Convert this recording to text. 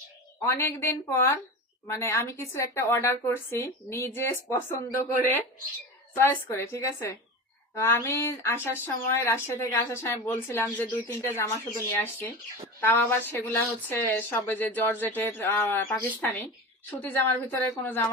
অনেকদিন পর মানে আমি কিছু একটা অর্ডার করছি নিজে পছন্দ করে, চয়েস করে, ঠিক আছে। তো আমি আসার সময়, রাজশাহী থেকে আসার সময় বলছিলাম যে 2-3টা জামা শুধু নিয়ে আসছি, তাও আবার সেগুলা হচ্ছে সব যে জর্জেটের পাকিস্তানি সুতি জামার ভিতরে কোনো জামা।